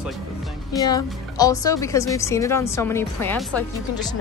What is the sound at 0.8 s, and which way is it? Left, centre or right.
Speech, centre.